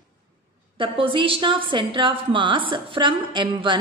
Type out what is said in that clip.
The position of center of mass from M1.